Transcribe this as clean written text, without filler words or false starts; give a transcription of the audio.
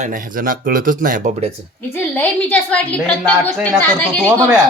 नाही, ह्याचं ना कळतच नाही बबड्याचं. हिची लय मिजास वाढली. प्रत्येक लय नाटकं गोष्टीत ना करतो तो दादागिरी करतो. बाब्या.